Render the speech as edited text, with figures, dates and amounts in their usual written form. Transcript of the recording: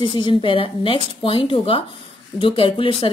Decision para. Next point होगा जो calculate.